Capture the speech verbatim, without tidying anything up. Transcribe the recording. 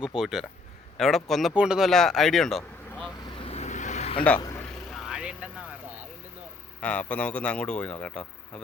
നമുക്ക് പോയിട്ട് വരാം. എവിടെ കൊന്നപ്പൂ ഉണ്ടെന്ന് വല്ല ഐഡിയ ഉണ്ടോ? ഉണ്ടോ? ആ, അപ്പം നമുക്കൊന്ന് അങ്ങോട്ട് പോയി നോക്കാം കേട്ടോ. അപ്പോൾ.